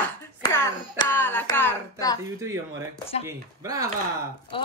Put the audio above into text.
Scarta la carta. Ti aiuto io, amore. Ciao. Vieni. Brava!